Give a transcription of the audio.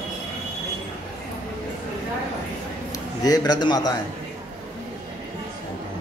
ये वृद्ध माता है।